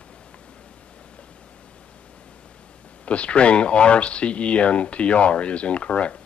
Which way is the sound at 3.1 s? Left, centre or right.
Left.